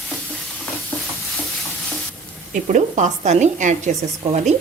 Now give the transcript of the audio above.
ఇప్పుడు పాస్తాని యాడ్ చేసేసుకోవాలి.